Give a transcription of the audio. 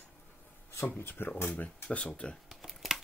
Something to put it on with. This'll do.